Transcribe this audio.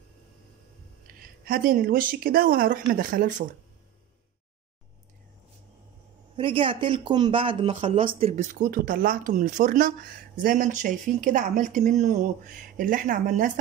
هدهن الوش كده وهروح مدخله الفرن. رجعت لكم بعد ما خلصت البسكوت وطلعته من الفرنه، زي ما أنتم شايفين كده عملت منه اللي إحنا عملناه.